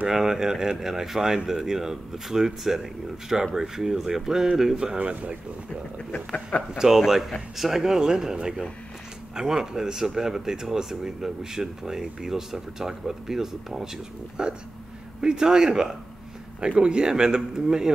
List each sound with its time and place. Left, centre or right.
0.1 s speech: centre
4.9 s speech: right
6.1 s speech: left
6.8 s speech: centre
14.4 s speech: right